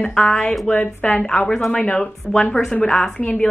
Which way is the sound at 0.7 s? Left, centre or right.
Left.